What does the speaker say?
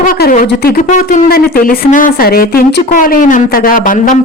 ఒక రోజు తెగిపోతుందని తెలిసినా సరే తెంచుకోలేనంతగా బంధం.